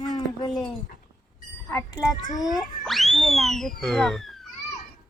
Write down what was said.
પેલી આટલાથી આટલી લાંબી ટ્રક.